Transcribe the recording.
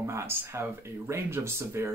Mats have a range of severity.